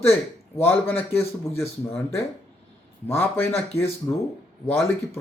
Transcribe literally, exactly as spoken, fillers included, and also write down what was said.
వాళ్ళపైన కేసులు బుక్ చేస్తున్నారు. అంటే మా పైన కేసులు వాళ్ళకి.